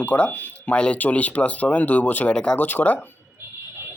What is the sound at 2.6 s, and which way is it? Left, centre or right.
Speech, left.